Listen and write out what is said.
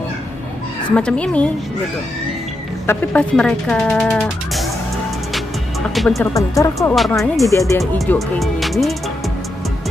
semacam ini gitu. Tapi pas mereka aku pencer-pencer kok warnanya jadi ada yang hijau kayak gini.